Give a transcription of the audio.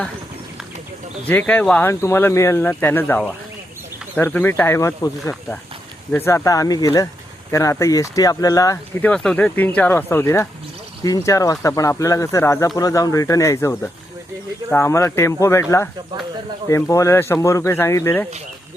जे काय वाहन तुम्हाला मिळेल ना, त्यानं जावा, तर तुम्ही टायमात पोचू शकता. जसं आता आम्ही गेलं, कारण आता ST आपल्याला किती वाजता होते? 3-4 वाजता होती ना? 3-4 वाजता. पण आपल्याला कसं राजापूरला जाऊन रिटर्न यायचं होतं, तर आम्हाला टेम्पो भेटला. टेम्पोवाल्याला 100 रुपये सांगितलेले.